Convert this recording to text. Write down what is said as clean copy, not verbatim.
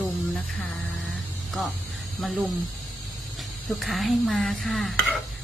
ลุมนะคะ ก็มาลุม ลูกค้าให้มาค่ะ